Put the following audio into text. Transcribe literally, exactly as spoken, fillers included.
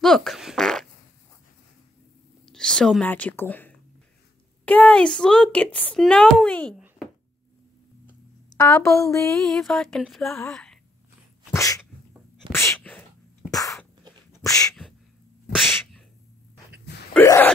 Look. So magical. Guys, look, it's snowing. I believe I can fly.